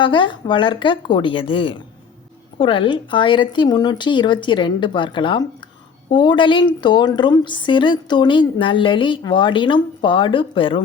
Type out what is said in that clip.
வளர்க்கக்கூடியது. குறள் 1322 பார்க்கலாம். ஊடலின் தோன்றும் சிறு துணி நல்லெலி வாடினும் பாடு பெறும்.